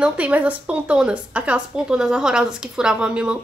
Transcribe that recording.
Não tem mais as pontonas, aquelas pontonas horrorosas que furavam a minha mão.